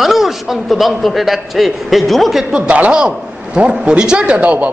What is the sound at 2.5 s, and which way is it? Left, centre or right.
A man's voice, centre.